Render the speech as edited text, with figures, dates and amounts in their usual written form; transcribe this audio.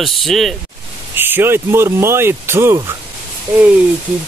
Shit. Shit mor mai tu. Ei, ki.